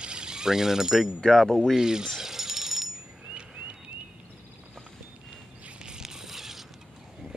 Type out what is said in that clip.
Bringing in a big gob of weeds.